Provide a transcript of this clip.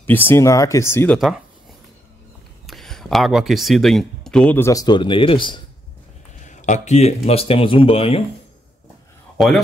Piscina aquecida, tá? Água aquecida em todas as torneiras. Aqui nós temos um banho. Olha.